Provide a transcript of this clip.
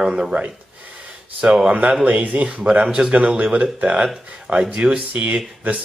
On the right. So I'm not lazy, but I'm just gonna leave it at that. I do see this.